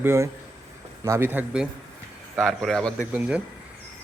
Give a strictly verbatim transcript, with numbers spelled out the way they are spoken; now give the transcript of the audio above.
নাভি থাকবে, তারপরে আবার দেখবেন যে।